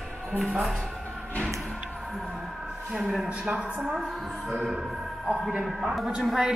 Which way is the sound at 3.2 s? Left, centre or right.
Centre.